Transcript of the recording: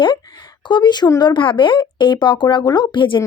খুবই সুন্দরভাবে এই পকোড়াগুলো ভেজে।